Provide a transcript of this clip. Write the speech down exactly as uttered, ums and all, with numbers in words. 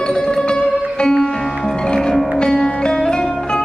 (no speech)